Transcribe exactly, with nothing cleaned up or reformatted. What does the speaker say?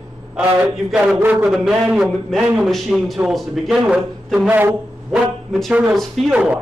Uh, you've got to work with the manual, manual machine tools to begin with to know what materials feel like.